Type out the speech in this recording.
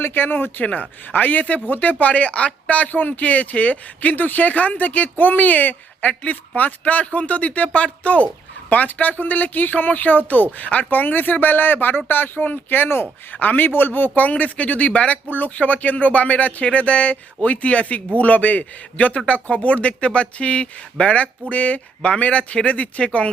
কেন হচ্ছে না? আইএসএফ হতে পারে 8টা আসন চেয়েছে, কিন্তু সেখান থেকে কমিয়ে অ্যাটলিস্ট 5টা আসন তো দিতে পারতো। 5টা আসন দিলে কি সমস্যা হতো? আর কংগ্রেসের বেলায় 12টা আসন কেন? আমি বলবো কংগ্রেসকে যদি ব্যারাকপুর লোকসভা কেন্দ্র বামেরা ছেড়ে দেয়, ঐতিহাসিক ভুল হবে। যতটা খবর দেখতে পাচ্ছি ব্যারাকপুরে বামেরা ছেড়ে দিচ্ছে কংগ্রেস।